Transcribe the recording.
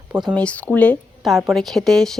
প্রথমে স্কুলে, তারপরে খেতে এসে।